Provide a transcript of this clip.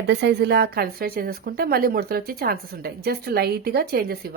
పెద్ద సైజులా కన్సిడర్ చేసేసుకుంటే మళ్ళీ ముడతలు వచ్చే ఛాన్సెస్ ఉంటాయి. జస్ట్ లైట్గా చేంజెస్ ఇవ్వాలి.